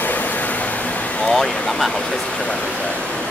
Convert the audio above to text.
哦，原來等埋後車先出嚟佢。